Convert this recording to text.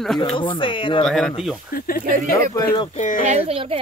Tío Arjona. Tío Arjona. Tío. No, pues lo que... Hay un señor que